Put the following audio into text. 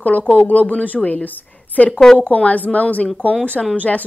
Colocou o globo nos joelhos. Cercou-o com as mãos em concha num gesto.